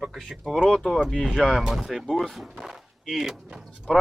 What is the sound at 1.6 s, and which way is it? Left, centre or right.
Speech, centre.